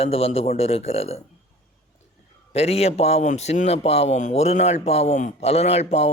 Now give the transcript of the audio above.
வந்து கொண்டிருக்கிறது. பெரிய பாவம், சின்ன பாவம், ஒரு நாள் பாவம், பல நாள் பாவம்.